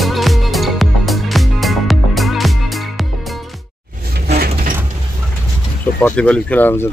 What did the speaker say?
Shu partiyali ukalarimizni.